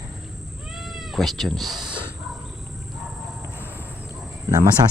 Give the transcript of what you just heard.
Questions na.